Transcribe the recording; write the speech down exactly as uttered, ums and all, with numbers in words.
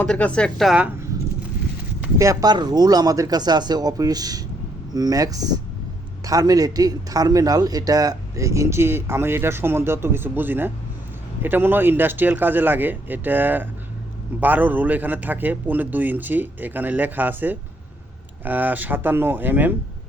আমাদের কাছে একটা পেপার রোল আমাদের কাছে আছে, অফিস ম্যাক্স থার্মেলিটি থার্মিনাল। এটা ইঞ্চি, আমি এটা সম্বন্ধে অত কিছু বুঝি না। এটা মনে হয় ইন্ডাস্ট্রিয়াল কাজে লাগে। এটা বারো রোল এখানে থাকে, পৌনে দুই ইঞ্চি। এখানে লেখা আছে সাতান্ন এমএম।